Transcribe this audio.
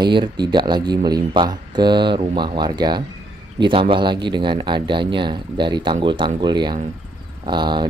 Air tidak lagi melimpah ke rumah warga, ditambah lagi dengan adanya dari tanggul-tanggul yang